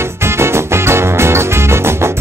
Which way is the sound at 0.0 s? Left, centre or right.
Right.